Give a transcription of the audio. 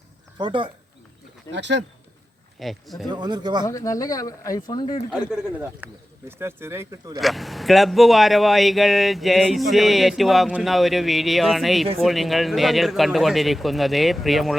Photo action. നല്ല iPhone. Club ഭാരവാഹികൾ jersey ഏറ്റുവാങ്ങുന്ന ഒരു വീഡിയോ ആണ് ഇപ്പോൾ നിങ്ങൾ നേരിൽ കണ്ടുകൊണ്ടിരിക്കുന്നത്. പ്രിയമുള്ള.